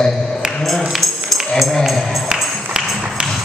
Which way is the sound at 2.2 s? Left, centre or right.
Centre.